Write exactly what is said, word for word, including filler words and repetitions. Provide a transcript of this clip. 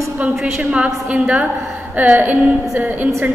Punctuation marks in the uh, in uh, in.